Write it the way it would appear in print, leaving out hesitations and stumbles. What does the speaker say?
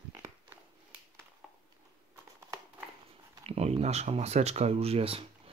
No i nasza maseczka już jest.